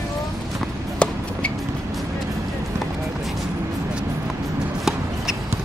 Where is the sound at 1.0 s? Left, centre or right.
Centre.